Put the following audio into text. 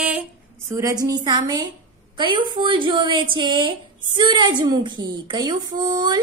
સૂરજની સામે કયું ફૂલ જોવે છે? સૂરજમુખી. કયું ફૂલ?